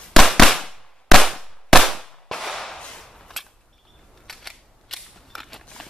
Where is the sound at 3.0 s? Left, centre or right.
Centre.